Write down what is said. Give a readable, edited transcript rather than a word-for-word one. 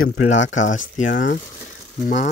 Îmi plac astea.